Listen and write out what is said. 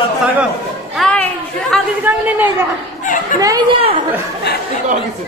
ସାଙ୍ଗ। ହାଇ, ଆଉ କିଛି କହିବିନି, ନେଇଯା, ନେଇଯା। କହ କିଛି।